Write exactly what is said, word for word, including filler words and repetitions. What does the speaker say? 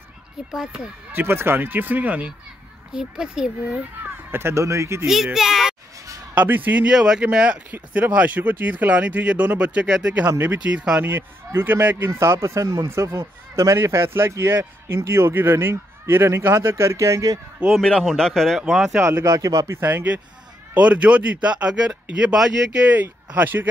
Chips. Chips खानी, chips नहीं खानी? चिप्स ही बोल। अच्छा, दोनों एक ही चीज़ है। अभी सीन ये हुआ कि मैं सिर्फ हाशिर को चीज़ खिलानी थी, ये दोनों बच्चे कहते हैं कि हमने भी चीज़ खानी है। क्योंकि मैं एक इंसाफ पसंद मुनसिफ हूँ, तो मैंने ये फैसला किया है, इनकी होगी रनिंग। ये रनिंग कहाँ तक करके आएंगे, वो मेरा होंडा खड़ा है, वहाँ से हाथ लगा के वापस आएंगे और जो जीता, अगर ये बात ये कि हाशिर।